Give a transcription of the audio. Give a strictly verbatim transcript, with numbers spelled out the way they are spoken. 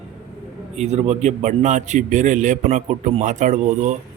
ಇದ್ರ ಬಗ್ಗೆ ಬಣ್ಣ ಹಚ್ಚಿ ಬೇರೆ ಲೇಪನ ಕೊಟ್ಟು ಮಾತಾಡ್ಬೋದು.